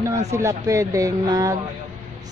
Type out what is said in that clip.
Naman sila pwedeng mag